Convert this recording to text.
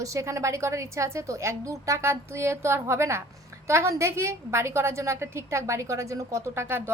সেখানে বাড়ি করার ইচ্ছা আছে। তো 1-2 টাকা দিয়ে তো আর হবে না। তো এখন দেখি বাড়ি করার জন্য, একটা ঠিকঠাক বাড়ি করার জন্য কত টাকা।